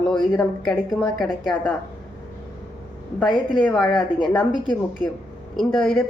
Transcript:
இது நமக்கு கிடைக்குமா கிடைக்காதா, பயத்திலே வாழாதீங்க. நம்பிக்கை முக்கியம். இந்த